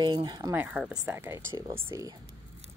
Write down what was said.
I might harvest that guy too. We'll see.